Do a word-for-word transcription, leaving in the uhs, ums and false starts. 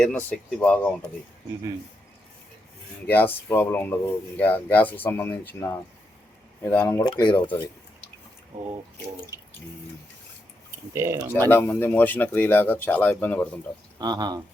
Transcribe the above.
జీర్ణశక్తి బాగా ఉంటుంది. మ్మ్. గ్యాస్ ప్రాబ్లం ఉండదు. గ్యా గ్యాస్కు సంబంధించిన విధానం కూడా క్లియర్ అవుతుంది. ఓహో, అంటే చాలా మంది మోషన్ క్రియలాగా చాలా ఇబ్బంది పడుతుంటారు. ఆహా.